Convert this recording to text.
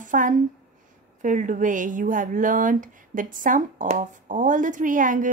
Fun filled way, you have learned that sum of all the three angles.